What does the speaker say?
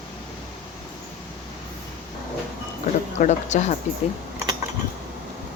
कडक कडक चहा पिते.